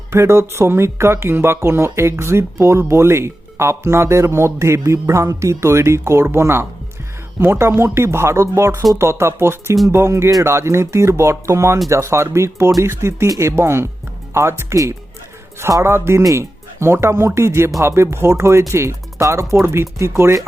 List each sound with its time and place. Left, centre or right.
0.1 s speech: right
15.8 s speech: right